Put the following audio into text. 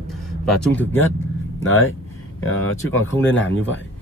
và trung thực nhất. Đấy, chứ còn không nên làm như vậy.